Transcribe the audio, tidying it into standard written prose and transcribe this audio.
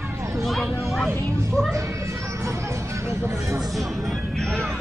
You wanna go there and watch?